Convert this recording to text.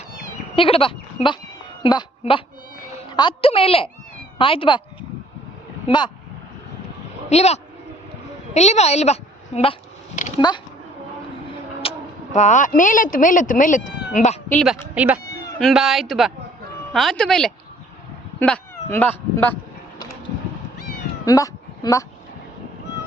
ಈ ಕಡೆ ಬಾ ಬಾ ಬಾ ಬಾ. ಹತ್ತು ಮೇಲೆ. ಆಯ್ತು, ಬಾ ಬಾ, ಇಲ್ಲಿ ಬಾ, ಇಲ್ಲಿ ಬಾ, ಇಲ್ಲಿ ಬಾ ಬಾ ಬಾ ಬಾ. ಮೇಲೆತ್ತು ಮೇಲೆತ್ತು ಮೇಲೆತ್ತು. ಬಾ, ಇಲ್ಲಿ ಬಾ, ಇಲ್ಲಿ ಬಾ ಬಾ. ಆಯ್ತು, ಬಾ. ಆಯ್ತು, ಮೇಲೆ ಬಾ ಬಾ ಬಾ ಬಾ ಬಾ.